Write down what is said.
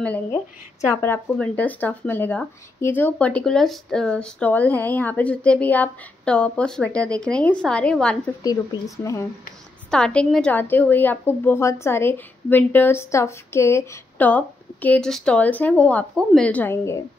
मिलेंगे जहाँ पर आपको विंटर स्टफ मिलेगा। ये जो पर्टिकुलर स्टॉल है, यहाँ पे जितने भी आप टॉप और स्वेटर देख रहे हैं, ये सारे 150 रुपीज़ में हैं। स्टार्टिंग में जाते हुए ही आपको बहुत सारे विंटर स्टफ के टॉप के जो स्टॉल्स हैं वो आपको मिल जाएंगे।